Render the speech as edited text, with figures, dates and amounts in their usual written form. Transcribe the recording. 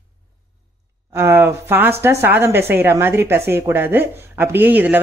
ஃபாஸ்ட்டாக சாதம் பிசைகிற மாதிரி பிசையக்கூடாது. அப்படியே இதில்.